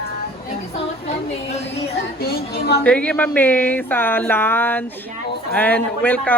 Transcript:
Thank you so much, Mami. Thank you, Mami. Thank you, Mami, sa lunch. And welcome.